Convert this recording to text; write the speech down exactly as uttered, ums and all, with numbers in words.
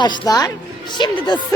Arkadaşlar, şimdi de.